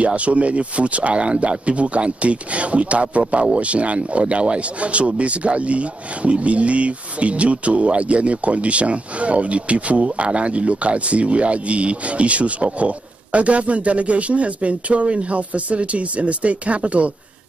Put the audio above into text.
There are so many fruits around that people can take without proper washing and otherwise. So basically, we believe it's due to hygienic condition of the people around the locality where the issues occur. A government delegation has been touring health facilities in the state capital.